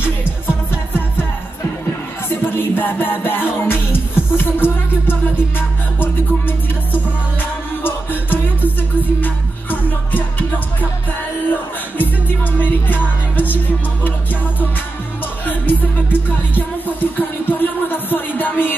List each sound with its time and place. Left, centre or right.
0.0 s music: left
2.2 s music: left
12.0 s music: left
15.4 s music: left